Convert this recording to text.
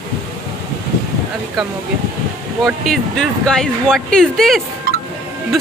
अभी कम हो गया। What is this guys, what is this?